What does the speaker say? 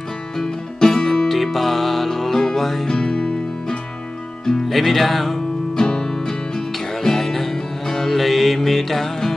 Empty bottle of wine. Lay me down, Carolina, lay me down.